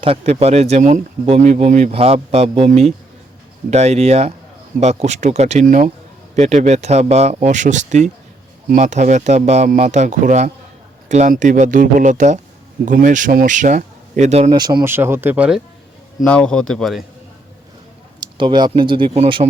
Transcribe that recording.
থাকতে পারে, যেমন বমি বমি ভাব বা বমি, ডায়রিয়া বা কোষ্ঠকাঠিন্য, পেটে ব্যথা বা অস্বস্তি, মাথা ব্যথা বা মাথা ঘোরা, ক্লান্তি বা দুর্বলতা, ঘুমের সমস্যা, এ ধরনের সমস্যা হতে পারে, নাও হতে পারে। তবে আপনি যদি কোনো সময়